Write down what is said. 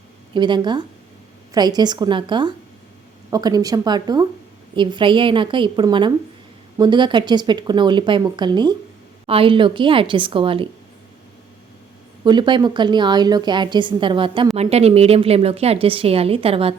ఈ విధంగా ఫ్రై చేసుకున్నాక ఒక నిమిషం పాటు ఇవి ఫ్రై అయినాక ఇప్పుడు మనం ముందుగా కట్ చేసి పెట్టుకున్న ఉల్లిపాయ ముక్కల్ని ఆయిల్లోకి యాడ్ చేసుకోవాలి. ఉల్లిపాయ ముక్కల్ని ఆయిల్లోకి యాడ్ చేసిన తర్వాత మంటని మీడియం ఫ్లేమ్లోకి అడ్జస్ట్ చేయాలి. తర్వాత.